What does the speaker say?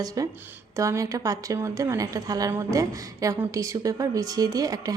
আসবে। তো আমি একটা পাত্রের মধ্যে, মানে একটা থালার মধ্যে এরকম টিস্যু পেপার বিছিয়ে দিয়ে একটা।